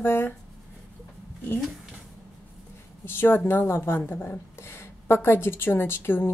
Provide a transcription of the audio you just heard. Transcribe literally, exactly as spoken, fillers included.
И еще одна лавандовая. Пока, девчоночки, у меня.